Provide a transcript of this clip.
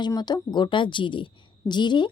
মতো গোটা জিরে। জিরে।